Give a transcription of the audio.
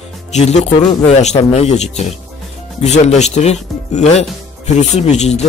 Cildi korur ve yaşlanmayı geciktirir. Güzelleştirir ve pürüzsüz bir cilde.